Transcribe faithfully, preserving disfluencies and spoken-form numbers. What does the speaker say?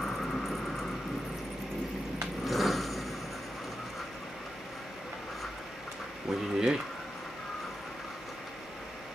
Ой-ой-ой.